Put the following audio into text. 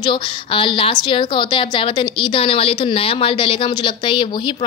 जो last year का होता है। अब ज़्यादातर ईद आने वाली है तो नया माल डलेगा, मुझे लगता है ये वही।